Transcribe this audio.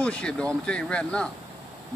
Bullshit though, I'm gonna tell you right now.